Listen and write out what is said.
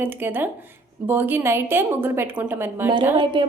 కదా, భోగి నైటే ముగ్గులు పెట్టుకుంటాం అనమాట. మరోవైపు.